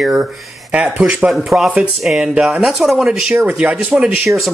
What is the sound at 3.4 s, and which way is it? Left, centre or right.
Speech, right.